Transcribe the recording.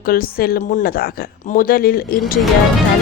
செல்லும் முன்னதாக முதலில் இன்றைய.